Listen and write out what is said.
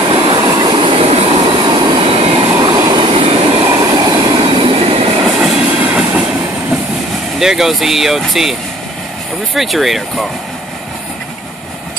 There goes the EOT, a refrigerator car.